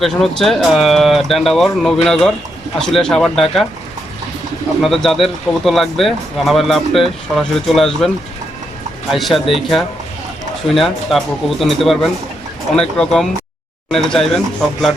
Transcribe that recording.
Location হচ্ছে ডেন্ডাবর, নবীনগর, আশুলিয়া, সাভার, ঢাকা। আপনাদের যাদের কবুতর লাগবে রানাবাড়ি লাফটে সরাসরি চলে আসবেন, আইসা দেখা শুইনা তারপর কবুতর নিতে পারবেন। অনেক রকম চাইবেন সব ব্লাড।